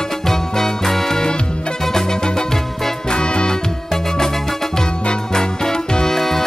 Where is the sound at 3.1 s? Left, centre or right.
Left.